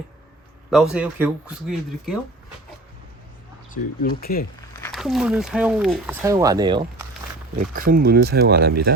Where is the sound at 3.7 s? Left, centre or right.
Left.